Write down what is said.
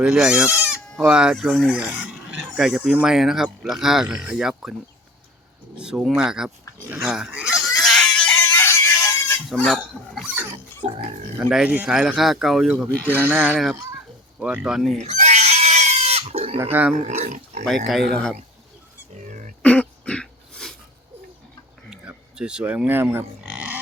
เรื่อยๆครับ เพราะว่าช่วงนี้ก็ใกล้จะปีใหม่นะครับ ราคาก็ขยับขึ้นสูงมากครับ ราคาสำหรับท่านใดที่ขายราคาเก่าอยู่กับพิจารณานะครับ เพราะว่าตอนนี้ ราคามันไปไกลแล้วครับ ครับสวยๆงามๆครับ